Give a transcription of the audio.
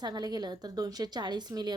सांगायला गेलं तर 240 मिलियन.